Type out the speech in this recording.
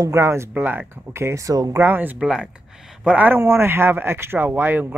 Ground is black. Okay, so ground is black, but I don't want to have extra wire.